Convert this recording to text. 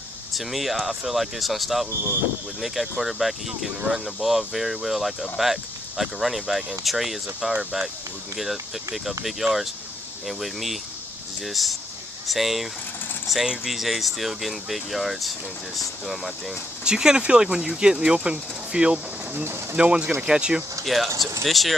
To me, I feel like it's unstoppable. With Nick at quarterback, he can run the ball very well like a back, like a running back, and Trey is a power back who can pick up big yards. And with me, just same VJ still getting big yards and just doing my thing. Do you kind of feel like when you get in the open field, no one's going to catch you? Yeah, this year.